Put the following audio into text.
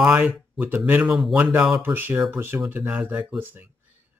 With the minimum $1 per share pursuant to NASDAQ listing.